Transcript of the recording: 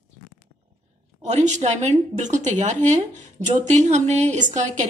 Orange diamond बिल्कुल तैयार है। जो तिल हमने इसका कैरी